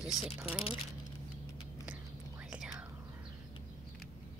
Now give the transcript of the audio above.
Just like playing. Hello.